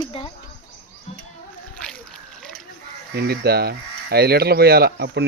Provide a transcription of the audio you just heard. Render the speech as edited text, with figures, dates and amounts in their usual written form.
నిండిద్దా? 5 లీటర్లు పోయాల అప్పుడు.